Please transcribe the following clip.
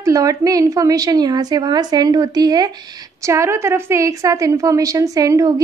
Lot में information यहाँ से वहाँ सेंड होती है, चारों तरफ से एक साथ इंफॉर्मेशन सेंड होगी।